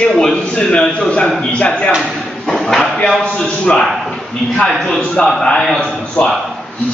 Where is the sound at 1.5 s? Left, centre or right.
Left.